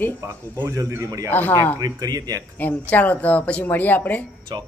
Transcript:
પાકું, બહુ જલ્દીથી મળીએ આપણે, ટ્રીપ કરીએ ત્યાં. એમ ચાલો તો પછી મળીએ આપણે. ચોક્કસ.